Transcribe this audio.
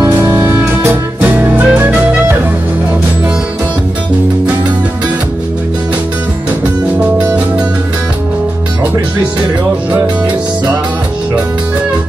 Но пришли Сережа и Саша.